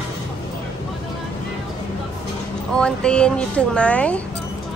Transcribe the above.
โอนตีนหยิบถึงไหม?